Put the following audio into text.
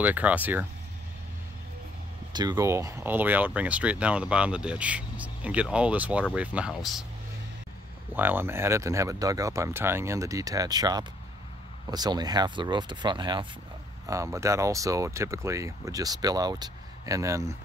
The way across here to go all the way out, bring it straight down to the bottom of the ditch and get all this water away from the house. While I'm at it and have it dug up, I'm tying in the detached shop. Well, it's only half the roof, the front half, but that also typically would just spill out and then